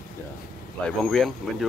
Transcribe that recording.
Yeah. Like Vang Vieng, when you